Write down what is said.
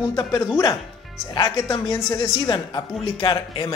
Pregunta perdura. ¿Será que también se decidan a publicar